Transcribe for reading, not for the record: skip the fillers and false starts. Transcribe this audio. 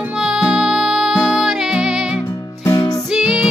Rumore. Sì.